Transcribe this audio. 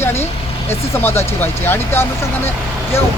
आणि SC समाजाची व्हायची आणि त्या अनुषंगाने जे.